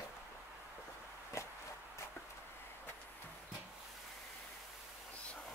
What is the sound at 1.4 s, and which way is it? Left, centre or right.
Walk, left.